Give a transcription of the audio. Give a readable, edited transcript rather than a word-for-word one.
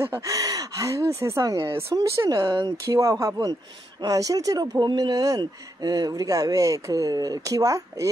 아유 세상에 숨쉬는 기와 화분. 실제로 보면은 우리가 왜 그 기와?